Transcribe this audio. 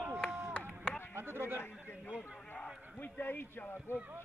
Atât, Robert. Uite aici, la Gogu.